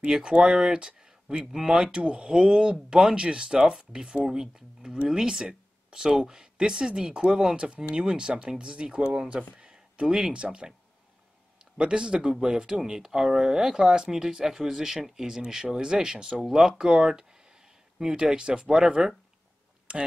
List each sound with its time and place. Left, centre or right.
0.0 s speech: right
11.8 s speech: right
19.9 s speech: right